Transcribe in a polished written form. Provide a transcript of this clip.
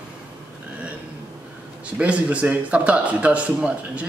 And she basically said, stop touch, you touch too much. And she